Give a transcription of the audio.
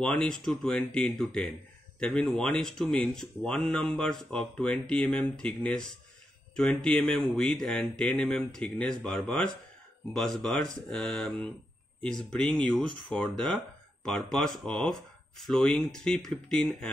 1 is to 20 into 10. That means 1 is to means one numbers of 20 mm thickness, 20 mm width and 10 mm thickness busbars is being used for the purpose of flowing 315